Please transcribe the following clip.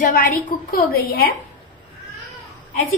जवारी कुक हो गई है। ऐसी।